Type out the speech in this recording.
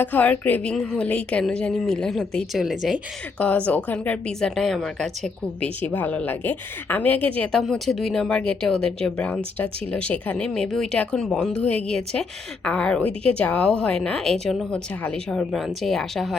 খাওয়ার ক্রেভিং হলেই কেন জানি মিলানোতেই চলে যাই, কজ ওখানকার পিৎজাটাই আমার কাছে খুব বেশি ভালো লাগে। আমি আগে যেতাম হচ্ছে 2 নাম্বার গেটে ওদের যে ব্রাঞ্চটা ছিল সেখানে, মেবি ওইটা এখন বন্ধ হয়ে গিয়েছে, আর ওইদিকে যাওয়াও হয় না, এই জন্য হচ্ছে হালিশহর ব্রাঞ্চেই আসা হয়।